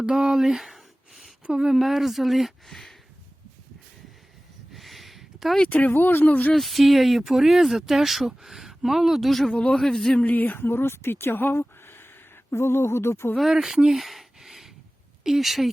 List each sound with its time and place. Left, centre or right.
0.0 s a sound: centre
1.5 s speech: centre
1.7 s speech: centre
4.7 s a sound: centre
5.6 s speech: left
6.5 s speech: centre
9.5 s speech: centre
10.2 s speech: left
13.3 s speech: centre